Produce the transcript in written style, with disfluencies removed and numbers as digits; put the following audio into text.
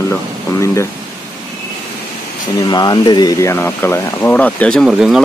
ഒന്നിന്റെ. ഇനി മാന്റെ ഒരു ഏരിയയാണ് മക്കളെ. അപ്പോൾ അവിടെ അത്യാവശ്യം മൃഗങ്ങൾ.